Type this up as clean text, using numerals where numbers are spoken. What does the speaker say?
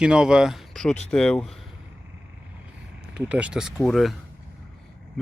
Nowe, przód, tył. Tu też te skóry.